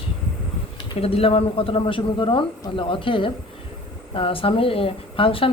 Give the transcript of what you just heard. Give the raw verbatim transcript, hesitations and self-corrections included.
এটা দিলাম আমি কত নম্বর সমীকরণ? তাহলে অতএব সামে ফাংশন।